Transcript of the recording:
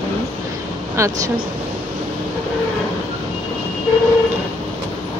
আচ্ছা।